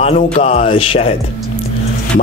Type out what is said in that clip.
Manuka शहद।